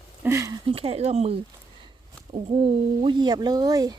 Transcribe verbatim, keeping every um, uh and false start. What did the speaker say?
แค่เอื้อมมือ โอ้โห เหยียบเลย